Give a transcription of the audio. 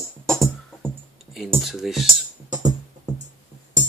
into this.